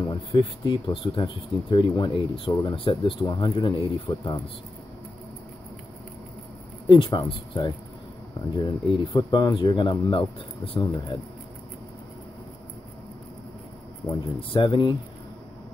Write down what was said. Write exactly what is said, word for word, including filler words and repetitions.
one fifty plus two times fifteen, thirty, one eighty. So we're gonna set this to one hundred eighty foot-pounds. Inch pounds, sorry. one hundred eighty foot-pounds. You're gonna melt the cylinder head. one hundred seventy.